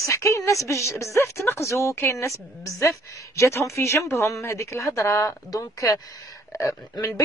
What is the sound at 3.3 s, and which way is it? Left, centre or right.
Speech, left.